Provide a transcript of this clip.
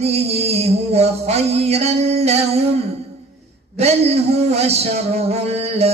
هو خيرا لهم بل هو شر.